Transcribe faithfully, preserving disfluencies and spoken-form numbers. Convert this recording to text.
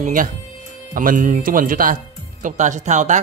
Luôn nha. À, mình chúng mình chúng ta chúng ta sẽ thao tác.